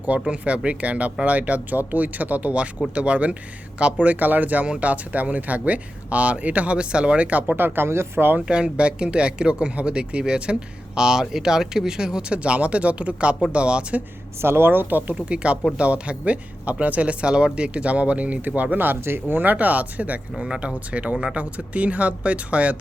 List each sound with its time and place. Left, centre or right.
0.1 s speech: right
7.4 s speech: right
7.9 s speech: right
8.4 s speech: right
14.4 s speech: right
15.1 s speech: right
20.4 s speech: centre